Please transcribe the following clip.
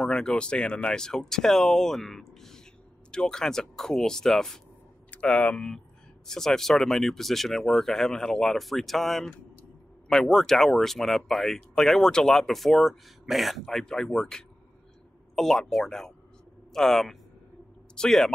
We're going to go stay in a nice hotel and do all kinds of cool stuff. Since I've started my new position at work, I haven't had a lot of free time. My worked hours went up by, like, I worked a lot before. Man, I work a lot more now. So yeah,